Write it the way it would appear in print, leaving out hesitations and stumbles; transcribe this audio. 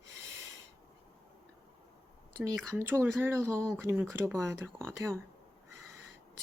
좀 이 감촉을 살려서 그림을 그려봐야 될 것 같아요.